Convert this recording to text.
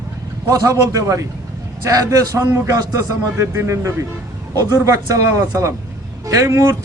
কথা বলতে পারি। চাঁদের সম্মুখে আসতেছে আমাদের দিনের নবী হুজুর পাক সাল্লাল্লাহু আলাইহি সাল্লাম। এই মুহূর্তে।